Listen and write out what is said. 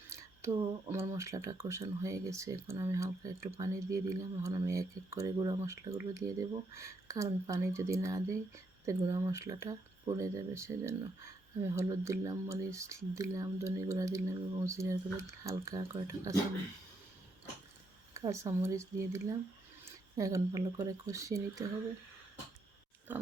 তো আমার মশলাটা কষানো হয়ে গেছে। এখন আমি হালকা একটু পানি দিয়ে দিলাম। এখন আমি এক এক করে গুঁড়া মশলাগুলো দিয়ে দেব, কারণ পানি যদি না দেই তো গুঁড়া মশলাটা পড়ে যাবে। সেজন্য আমি হলুদ দিলাম, মরিচ দিলাম, ধনে গুঁড়া দিলাম এবং জিরার গুঁড়া, হালকা কয়টা কাঁচামরিচ দিয়ে দিলাম। এখন ভালো করে কষিয়ে নিতে হবে। তো।